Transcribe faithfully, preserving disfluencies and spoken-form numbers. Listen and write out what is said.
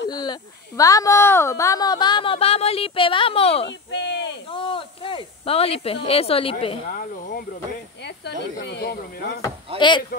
Vamos, vamos, vamos, vamos, Lipe, vamos. Lipe. Dos, tres. Vamos, Lipe. Eso, Lipe. Mira los hombros, ve. Eso, Lipe. Los hombros, mira. Eh.